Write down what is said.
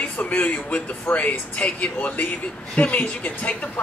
Familiar with the phrase take it or leave it? That means you can take the